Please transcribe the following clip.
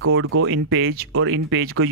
Code को इन page और इन page को।